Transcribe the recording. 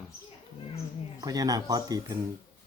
พญานาคพอตีเป็น